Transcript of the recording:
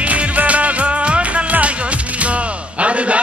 விலகோ நல்லா யோசிங்கோ. அதுதான்.